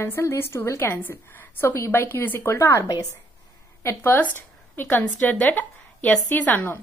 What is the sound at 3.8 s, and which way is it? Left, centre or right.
A woman's voice, left.